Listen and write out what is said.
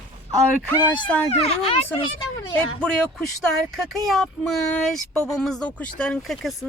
Arkadaşlar, görüyor musunuz? Hep buraya kuşlar kaka yapmış. Babamız da o kuşların kakasını